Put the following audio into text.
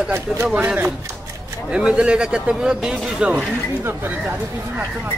କାଟି ତ ବଢିଆ ପିସ୍। ଏମିତି ହେଲେ ଏଇଟା କେତେ ପିସ୍? 2 ପିସ୍ ହବ। 2 ପିସ୍ ଦରକାର, 4 ପିସ୍ ମାଛ।